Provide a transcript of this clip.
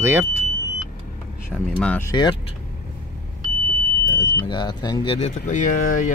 Azért, semmi másért. Ez meg átengeditek a jöjjön.